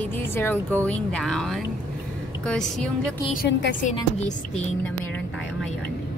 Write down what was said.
This is the road going down. Because yung location kasi ng listing na meron tayo ngayon.